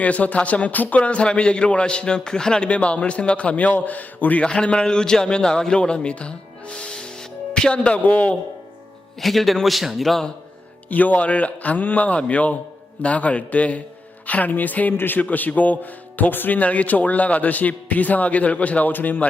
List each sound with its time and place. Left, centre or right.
0.0 s speech: left; by 2.6 s centre
2.6 s speech: left
3.8 s a man's voice: left
4.4 s a man's voice: left
7.7 s speech: left
9.2 s a man's voice: centre
10.8 s a man's voice: left
14.9 s speech: left
15.2 s a man's voice: left
16.6 s speech: left